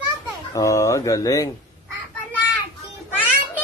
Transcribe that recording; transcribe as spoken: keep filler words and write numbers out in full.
Oh, galing.